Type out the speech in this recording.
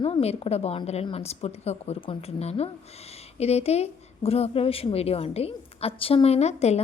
మీరు కూడా బాగుండాలని మనస్ఫూర్తిగా కోరుకుంటున్నాను. ఇదైతే గృహప్రవేశం వీడియో అండి. అచ్చమైన.